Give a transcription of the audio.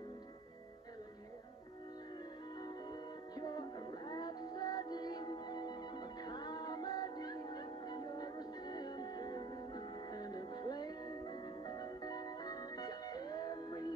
Elegant. You're a rhapsody, a comedy. You're a symphony and a play. You're every